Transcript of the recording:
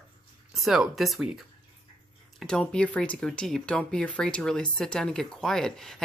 So this week, don't be afraid to go deep. Don't be afraid to really sit down and get quiet.